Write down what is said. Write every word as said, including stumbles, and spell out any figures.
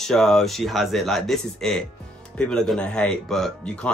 Show, she has it. Like, this is it. People are gonna hate, but you can't.